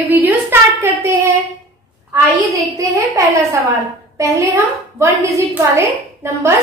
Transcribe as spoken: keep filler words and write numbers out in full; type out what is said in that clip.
Video start करते हैं। आइए देखते हैं पहला सवाल। पहले हम वन डिजिट वाले नंबर।